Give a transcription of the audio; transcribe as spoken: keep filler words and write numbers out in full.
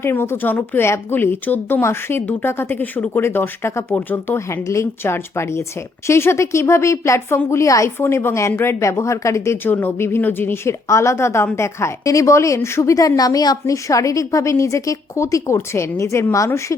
এর মতো জনপ্রিয় অ্যাপগুলি চোদ্দ মাসে দু টাকা থেকে শুরু করে দশ টাকা পর্যন্ত হ্যান্ডলিং চার্জ বাড়িয়েছে। সেই সাথে কিভাবে এই প্ল্যাটফর্মগুলি আইফোন এবং অ্যান্ড্রয়েড ব্যবহারকারীদের জন্য বিভিন্ন জিনিসের আলাদা দাম দেখায়। তিনি বলেন, সুবিধার নামে আপনি শারীরিকভাবে নিজেকে ক্ষতি করছেন, নিজের মানসিক।